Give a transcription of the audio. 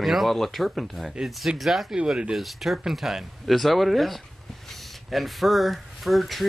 You know, a bottle of turpentine. It's exactly what it is, turpentine. Is that what it is? And fir tree.